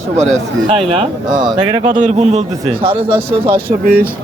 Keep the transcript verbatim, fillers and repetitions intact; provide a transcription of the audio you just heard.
তাই না? হ্যাঁ। তাকে এটা কত করে পুন বলতেছে? সাড়ে চারশো, চারশো বিশ।